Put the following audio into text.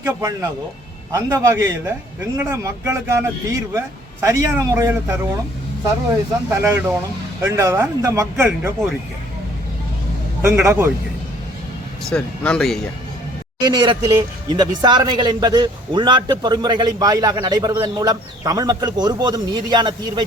பண்ணதோ அந்த வகையில் எங்களோட மக்களுக்கான தீர்வை சரியான முறையில் தரணும், சர்வதேசம் தலையிடணும் என்றதான் இந்த மக்களின் கோரிக்கை, எங்களோட கோரிக்கை. சரி, நன்றி ஐயா. அதே நேரத்திலே இந்த விசாரணைகள் என்பது உள்நாட்டு பொறிமுறைகளின் வாயிலாக நடைபெறுவதன் மூலம் தமிழ் மக்களுக்கு ஒருபோதும் நீதியான தீர்வை.